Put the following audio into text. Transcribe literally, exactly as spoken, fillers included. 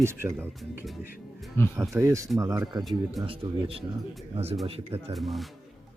Sprzedał ten kiedyś. A to jest malarka dziewiętnastowieczna, nazywa się Peterman.